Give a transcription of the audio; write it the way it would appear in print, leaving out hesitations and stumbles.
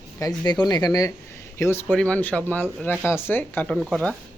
Guys দেখুন, এখানে huge পরিমাণ সব মাল রাখা আছে কার্টন করা।